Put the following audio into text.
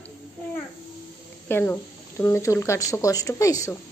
না। কেন? তুমি চুল কাটছো, কষ্ট পাইছো?